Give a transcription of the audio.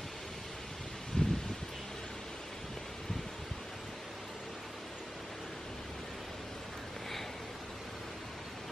(no speech)